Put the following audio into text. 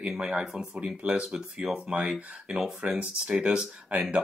In my iPhone 14 Plus with few of my friends status, and